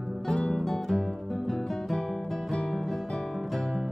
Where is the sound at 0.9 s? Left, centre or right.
Centre.